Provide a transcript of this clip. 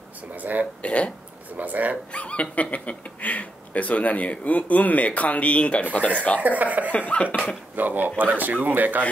すいません。え？すいません。え、それ何？運命管理委員会の方ですか？どうも、私運命管